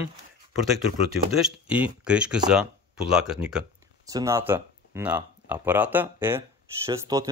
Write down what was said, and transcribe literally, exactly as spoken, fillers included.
Протектор против дъжд и каишка за подлакътника. Цената на апарата е шестстотин.